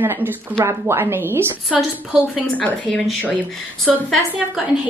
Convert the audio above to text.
And then I can just grab what I need. So I'll just pull things out of here and show you. So the first thing I've got in here